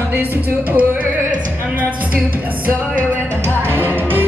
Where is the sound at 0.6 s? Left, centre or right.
Right.